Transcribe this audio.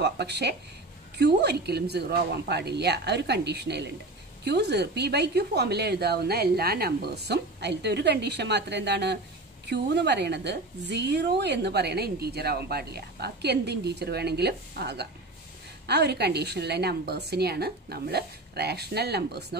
പക്ഷേ ക്യൂ ഒരിക്കലും സീറോ ആവാൻ പാടില്ല. ആ ഒരു കണ്ടീഷനിലുണ്ട്. Q zero P by Q ഫോമിൽ എഴുതാവുന്ന എല്ലാ നമ്പേഴ്സും അതിലത്തെ ഒരു കണ്ടീഷൻ മാത്രം എന്താണ്? ക്യൂ എന്ന് പറയണത് സീറോ എന്ന് പറയുന്ന ഇന്റീജർ ആവാൻ പാടില്ല. ബാക്കി എന്ത് ഇന്റീജർ വേണമെങ്കിലും ആകാം. ആ ഒരു കണ്ടീഷനിലെ നമ്പേഴ്സിനെയാണ് നമ്മൾ റാഷണൽ നമ്പേഴ്സ് എന്ന്.